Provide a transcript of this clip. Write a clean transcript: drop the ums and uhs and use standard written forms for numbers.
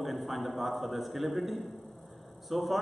And find the path for the scalability. So far,